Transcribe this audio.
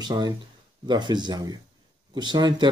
Cosine ضعف الزاوية. Cosine.